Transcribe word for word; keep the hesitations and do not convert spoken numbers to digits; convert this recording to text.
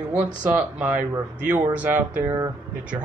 What's up, my reviewers out there? It's your